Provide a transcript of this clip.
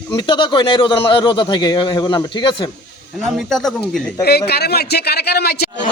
মিথ্যা তো কই নাই, রোজা রোজা থাকে হেগো নামে, ঠিক আছে? না, মিথ্যা তো কম গেলে। এই কারে মারছে, কারে কারে মারছে?